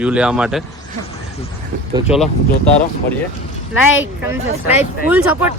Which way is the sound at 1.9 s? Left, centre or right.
Centre.